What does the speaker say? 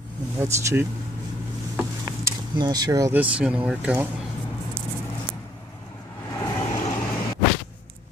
That's cheap. Not sure how this is gonna work out.